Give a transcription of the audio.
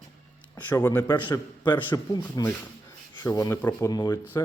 Що вони перший пункт в них, що вони пропонують, це.